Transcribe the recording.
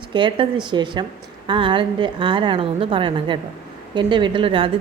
കേട്ടതിന് ശേഷം ആ ആളിന്റെ ആരാണെന്നൊന്ന് പറയണം കേട്ടോ. എന്റെ വീട്ടിലൊരു അതിഥി.